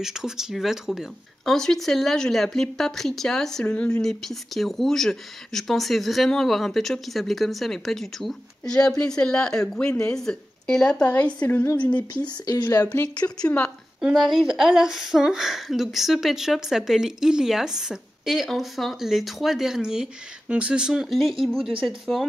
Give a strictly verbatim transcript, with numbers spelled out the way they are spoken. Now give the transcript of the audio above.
Je trouve qu'il lui va trop bien. Ensuite, celle-là, je l'ai appelée Paprika, c'est le nom d'une épice qui est rouge. Je pensais vraiment avoir un pet shop qui s'appelait comme ça, mais pas du tout. J'ai appelé celle-là euh, Gwenez. Et là, pareil, c'est le nom d'une épice et je l'ai appelée Curcuma. On arrive à la fin, donc ce pet shop s'appelle Ilias. Et enfin, les trois derniers, donc ce sont les hiboux de cette forme.